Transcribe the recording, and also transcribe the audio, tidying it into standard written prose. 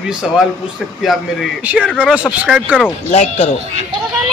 भी सवाल पूछ सकते हैं आप मेरे। शेयर करो, सब्सक्राइब करो, लाइक करो।